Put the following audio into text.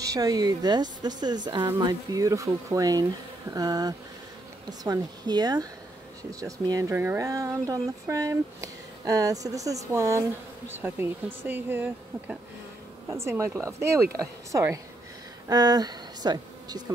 Show you this. This is my beautiful queen. This one here. She's just meandering around on the frame. So this is one. I'm just hoping you can see her. I can't see my glove. There we go. Sorry. So she's coming.